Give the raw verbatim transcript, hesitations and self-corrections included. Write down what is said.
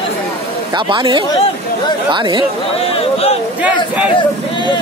क्या पानी पानी।